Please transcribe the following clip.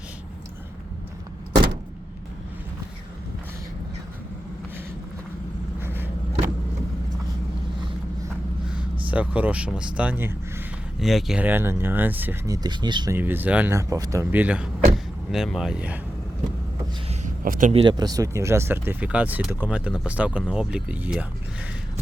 Все в хорошому стані. Ніяких реально нюансів, ні технічно, ні візуально по автомобілю немає. Автомобіля присутні вже сертифікації, документи на поставку на облік є.